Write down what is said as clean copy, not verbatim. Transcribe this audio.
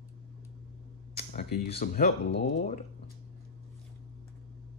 I could use some help, Lord.